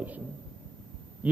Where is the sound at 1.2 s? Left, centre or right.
Right.